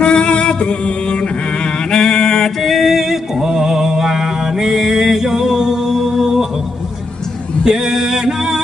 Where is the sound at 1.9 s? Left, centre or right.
Left.